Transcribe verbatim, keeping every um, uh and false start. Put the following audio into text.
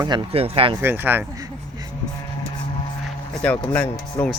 หันเครื่องข้างเครื่องข้าง พระเจ้ากำลังลง